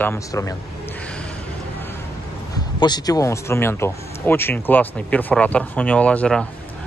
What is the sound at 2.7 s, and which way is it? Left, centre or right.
Speech, centre.